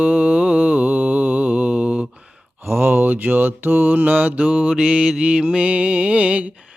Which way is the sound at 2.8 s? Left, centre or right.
Right.